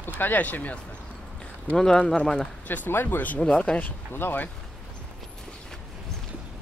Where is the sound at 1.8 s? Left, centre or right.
Centre.